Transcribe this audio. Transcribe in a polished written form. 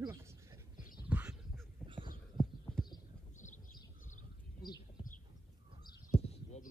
Boa,